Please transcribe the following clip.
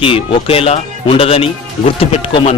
ఒకేలా ఉండదని గుర్తుపెట్టుకోమన్నారు.